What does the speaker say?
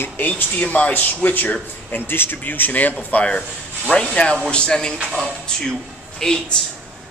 HDMI switcher and distribution amplifier. Right now we're sending up to 8.